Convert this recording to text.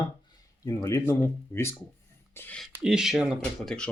Інвалідному візку. І ще, наприклад, якщо